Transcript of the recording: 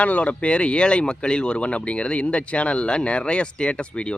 சேனலோட பேர் ஏழை மக்களில் ஒருவன் அப்படிங்கிறது. இந்த சேனலில் நிறைய ஸ்டேட்டஸ் வீடியோஸ்.